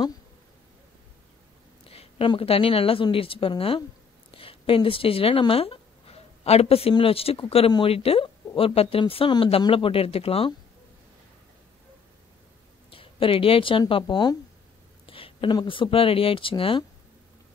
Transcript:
நமக்கு தண்ணி நல்லா சுண்டிடுச்சு பாருங்கள். இப்போ இந்த ஸ்டேஜில் நம்ம அடுப்பை சிம்மில் வச்சுட்டு குக்கரை மூடிட்டு ஒரு 10 நிமிஷம் நம்ம தம்மில் போட்டு எடுத்துக்கலாம். இப்போ ரெடி ஆயிடுச்சான்னு பார்ப்போம். இப்போ நமக்கு சூப்பராக ரெடி ஆயிடுச்சுங்க.